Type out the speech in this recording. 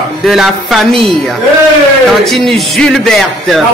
De la famille. Tantine Gilberte.